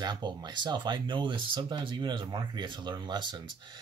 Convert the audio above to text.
Example of myself, I know this sometimes even as a marketer, you have to learn lessons.